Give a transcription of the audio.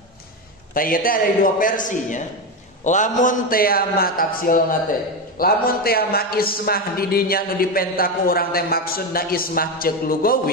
Tah ieu teh ada dua versinya. Lamun teh mah tafsilna teh, lamun teh mah ismah di dinya nu dipenta ku urang teh maksudna ismah ceuk lugawi.